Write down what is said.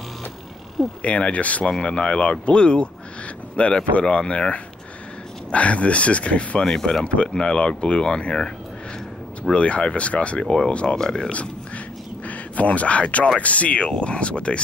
And I just slung the Nylog Blue that I put on there. This is gonna be funny, but I'm putting Nylog Blue on here. It's really high viscosity oil is all that is. Forms a hydraulic seal, is what they